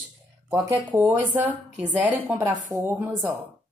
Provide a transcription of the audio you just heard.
Qualquer coisa, quiserem comprar formas, ó.